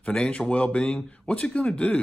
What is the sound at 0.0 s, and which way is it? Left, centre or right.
Speech, left.